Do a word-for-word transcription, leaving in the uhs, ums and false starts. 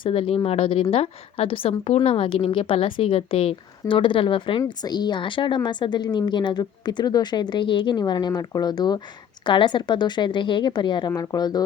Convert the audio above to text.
ಮಾಡೋದ್ರಿಂದ ಅದು ಸಂಪೂರ್ಣವಾಗಿ ನಿಮಗೆ ಫಲ ಸಿಗುತ್ತೆ. ನೋಡಿದ್ರಲ್ವ ಫ್ರೆಂಡ್ಸ್, ಈ ಆಷಾಢ ಮಾಸದಲ್ಲಿ ನಿಮಗೇನಾದರೂ ಪಿತೃದೋಷ ಇದ್ದರೆ ಹೇಗೆ ನಿವಾರಣೆ ಮಾಡ್ಕೊಳ್ಳೋದು, ಕಾಳಸರ್ಪ ದೋಷ ಇದ್ದರೆ ಹೇಗೆ ಪರಿಹಾರ ಮಾಡ್ಕೊಳ್ಳೋದು.